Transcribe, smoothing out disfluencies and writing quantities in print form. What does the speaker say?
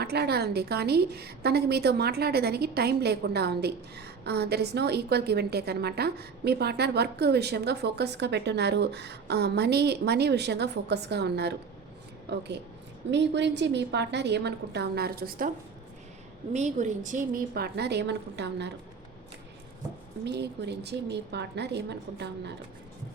మాట్లాడాలంది, కానీ తనకి మీతో మాట్లాడేదానికి టైం లేకుండా ఉంది. There is no equal give and take అనమాట. మీ పార్ట్నర్ వర్క్ విషయంగా ఫోకస్గా పెట్టున్నారు, మనీ విషయంగా ఫోకస్గా ఉన్నారు. ఓకే, మీ గురించి మీ పార్ట్నర్ ఏమనుకుంటా ఉన్నారు చూస్తాం. మీ గురించి మీ పార్ట్నర్ ఏమనుకుంటా ఉన్నారు? మీ గురించి మీ పార్ట్నర్ ఏమనుకుంటా ఉన్నారు?